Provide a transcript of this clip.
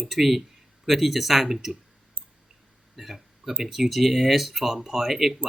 เพื่อที่จะสร้างเป็นจุด นะครับเพื่อเป็น QGIS from point x